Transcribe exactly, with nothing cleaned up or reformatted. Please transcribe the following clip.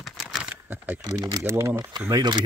I might not be here long enough. We might not be.